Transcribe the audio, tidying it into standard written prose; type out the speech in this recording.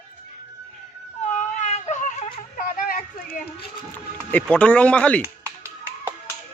ও দাঁড়াও এক সেকেন্ড। এই পটল রং মাখালি?